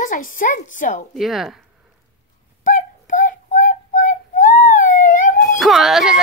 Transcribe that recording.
Because I said so. Yeah. But, why? Come on.